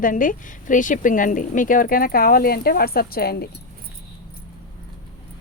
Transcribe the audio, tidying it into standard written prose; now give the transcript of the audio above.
అండి, free shipping అండి. మీకు ఎవరికైనా కావాలి అంటే వాట్సాప్ చేయండి.